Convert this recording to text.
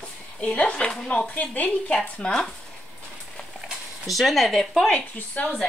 Et là, je vais vous le montrer délicatement. Je n'avais pas inclus ça aux